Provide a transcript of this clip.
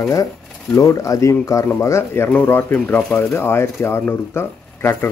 Load அதிகம் காரணமாக 200 RPM drop ஆகுது. 1600 தான் டிராக்டர்.